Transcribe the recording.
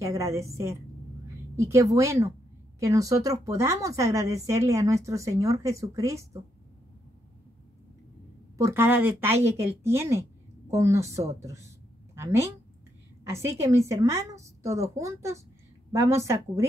Que agradecer. Y qué bueno que nosotros podamos agradecerle a nuestro Señor Jesucristo por cada detalle que Él tiene con nosotros. Amén. Así que, mis hermanos, todos juntos vamos a cubrir.